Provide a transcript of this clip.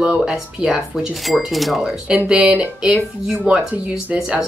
Glow SPF, which is $14. And then if you want to use this as